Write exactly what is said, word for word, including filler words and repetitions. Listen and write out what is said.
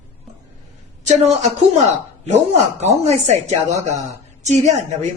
ကျွန်တော်အခုမှလုံးဝခေါင်းငိုက်ဆိုင်ကြာသွားကကြည်ပြနဘေး။